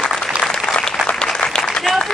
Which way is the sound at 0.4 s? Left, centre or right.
Left.